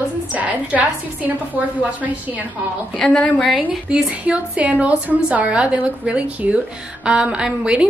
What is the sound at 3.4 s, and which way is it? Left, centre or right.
A woman's voice, centre.